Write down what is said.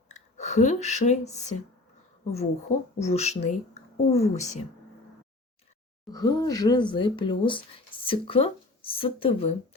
Х, Ш, С. Вухо, вушний, у вусі. Г, Ж, З плюс С, К, С, Т, В.